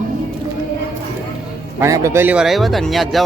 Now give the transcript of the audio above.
અહીંયા આપણે પહેલી વાર આવ્યા હતા ને ત્યાં જ.